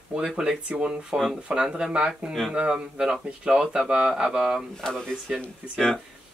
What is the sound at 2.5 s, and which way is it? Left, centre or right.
Speech, centre.